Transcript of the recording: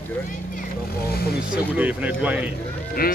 Donc komi Segu de fana ye doyen ye.